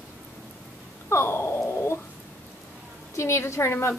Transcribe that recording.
Oh. Do you need to turn him up?